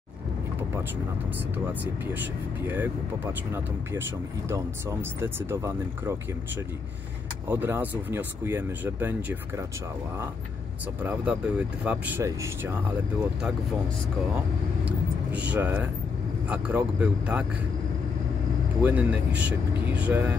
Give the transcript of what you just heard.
I popatrzmy na tą sytuację, pieszy w biegu, popatrzmy na tą pieszą idącą zdecydowanym krokiem, czyli od razu wnioskujemy, że będzie wkraczała. Co prawda były dwa przejścia, ale było tak wąsko, że a krok był tak płynny i szybki, że